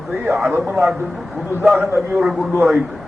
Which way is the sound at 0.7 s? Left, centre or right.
Centre.